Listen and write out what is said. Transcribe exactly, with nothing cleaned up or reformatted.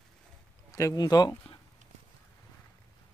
떼궁도.